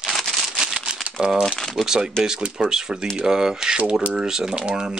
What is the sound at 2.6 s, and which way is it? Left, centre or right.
Speech, centre.